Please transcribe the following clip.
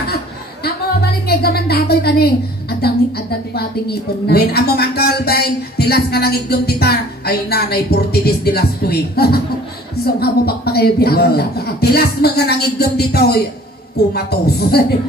Amo mabalin nga igaman datoy tani. Adda ti pati ngipon na. Wen, ammom, Uncle Ben, ti last nga nangiggem dita, ay nanay, 40 days di last week. So, nga mo pakpakayo biyakan data. Ti last mo nga nangiggem ditoy, kumatos.